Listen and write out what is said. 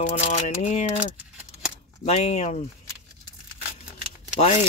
Going on in here. Bam. Bam.